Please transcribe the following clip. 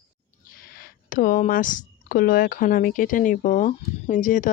তো মাছগুলো এখন আমি কেটে নিব, যেহেতু।